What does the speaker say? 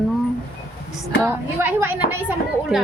Ano? Isda. Hiwa-hiwain na na isang buo lang.